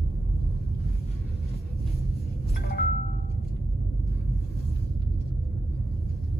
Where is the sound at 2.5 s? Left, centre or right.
Left.